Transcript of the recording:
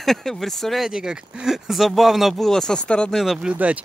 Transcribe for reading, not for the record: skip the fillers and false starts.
Представляете, как забавно было со стороны наблюдать.